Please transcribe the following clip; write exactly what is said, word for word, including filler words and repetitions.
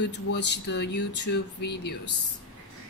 Watch the YouTube videos.